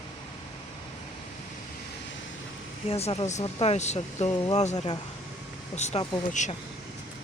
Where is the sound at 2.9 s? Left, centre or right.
Left.